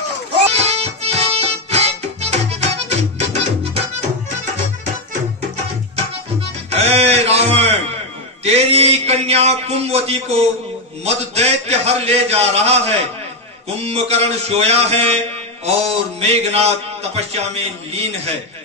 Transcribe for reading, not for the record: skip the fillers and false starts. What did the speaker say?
रावण, तेरी कन्या कुंभवती को मद दैत्य हर ले जा रहा है। कुंभकर्ण सोया है और मेघनाथ तपस्या में लीन है।